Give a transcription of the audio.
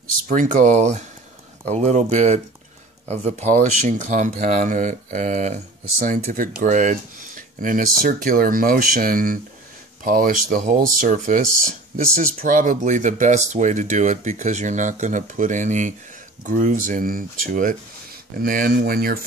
Sprinkle a little bit of the polishing compound, a scientific grade, and in a circular motion polish the whole surface. This is probably the best way to do it because you're not going to put any grooves into it. And then when you're